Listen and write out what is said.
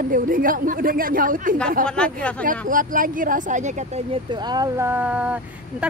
Dia udah nggak nyautin. Nggak kuat lagi rasanya. Nggak kuat lagi rasanya katanya tuh. Allah. Ntar.